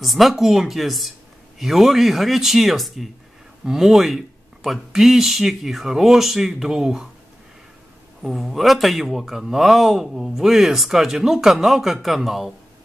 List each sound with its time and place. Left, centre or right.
0.0 s a man's voice: centre
8.2 s a man's voice: centre